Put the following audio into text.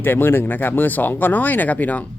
แต่มือหนึ่งนะครับมือสองก็น้อยนะครับพี่น้อง